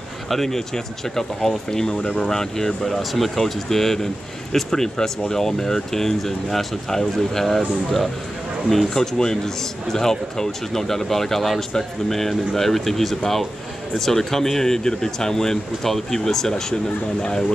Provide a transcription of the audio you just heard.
I didn't get a chance to check out the Hall of Fame or whatever around here, but some of the coaches did, and it's pretty impressive, all the All-Americans and national titles they've had. And I mean, Coach Williams is a hell of a coach. There's no doubt about it. I got a lot of respect for the man and everything he's about. And so to come here and get a big-time win with all the people that said I shouldn't have gone to Iowa.